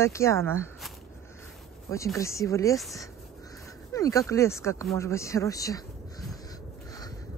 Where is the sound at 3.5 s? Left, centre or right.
Centre.